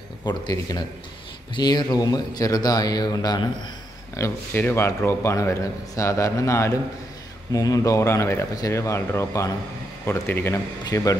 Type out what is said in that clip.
കൊടുത്തിരിക്കുന്നത്. പക്ഷേ ഈ റൂം ചെറുതായതുകൊണ്ടാണ് ചെറിയ വാൾഡ്രോപ്പാണ് വരുന്നത്. സാധാരണ 4ഉം 3ഉം ഡോറാണ് വരിക. അപ്പോൾ ചെറിയ വാൾഡ്രോപ്പാണ് കൊടുത്തിരിക്കുന്നത്. പക്ഷേ ബെഡ്.